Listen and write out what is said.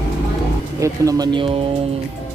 Ito naman yung